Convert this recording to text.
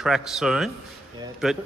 Track soon. Yeah. But